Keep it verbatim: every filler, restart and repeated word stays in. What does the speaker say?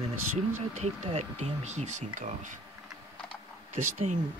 Then as soon as I take that damn heatsink off, this thing